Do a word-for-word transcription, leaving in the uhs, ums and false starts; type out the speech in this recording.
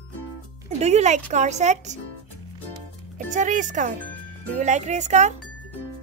Do you like car sets? It's a race car. Do you like race car?